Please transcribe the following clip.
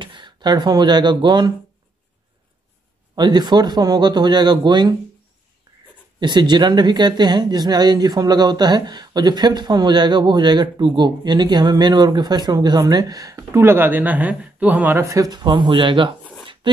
Third form हो जाएगा gone, और यदि फोर्थ फॉर्म होगा तो हो जाएगा गोइंग, इसे जिरंड भी कहते हैं जिसमें ING form लगा होता है। और जो फिफ्थ फॉर्म हो जाएगा वो हो जाएगा टू गो, यानी कि हमें मेन वर्ब के फर्स्ट फॉर्म के सामने टू लगा देना है तो हमारा फिफ्थ फॉर्म हो जाएगा। तो।